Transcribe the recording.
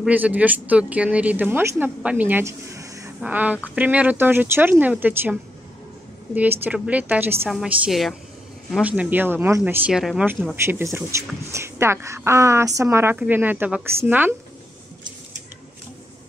Рублей за две штуки Нерида можно поменять. К примеру, тоже черные вот эти 200 рублей, та же самая серия. Можно белые, можно серые, можно вообще без ручек. Так, а сама раковина это Вакснан.